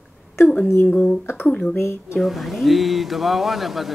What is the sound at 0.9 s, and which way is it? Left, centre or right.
Speech, left.